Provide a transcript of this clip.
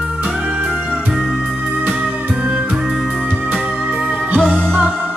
엄마.